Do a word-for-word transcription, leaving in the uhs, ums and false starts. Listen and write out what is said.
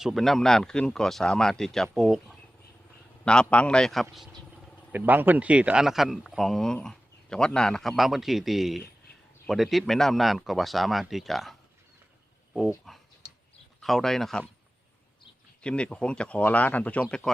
สุดเป็นน้ำน่านขึ้นก็สามารถที่จะปลูก นาปังได้ครับ เป็นบางพื้นที่แต่อันนะครับของจังหวัดน่านนะครับ บางพื้นที่ที่ บ่ได้ติดแม่น้ำน่านก็บ่สามารถที่จะ ปลูก เข้าได้นะครับ คลิปนี้ก็คงจะขอลาท่านผู้ชมไปก่อน